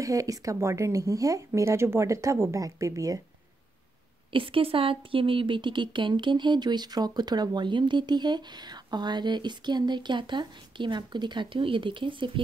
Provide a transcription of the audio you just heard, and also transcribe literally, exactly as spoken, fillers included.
है, इसका बॉर्डर नहीं है, मेरा जो बॉर्डर था वो बैक पे भी है। इसके साथ ये मेरी बेटी की can can है जो इस फ्रॉक को थोड़ा वॉल्यूम देती है। और इसके अंदर क्या था कि मैं आपको दिखाती हूँ, ये देखें सिर्फ ये।